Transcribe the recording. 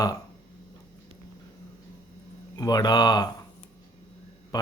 Vada.